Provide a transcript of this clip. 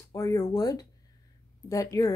or your wood that you're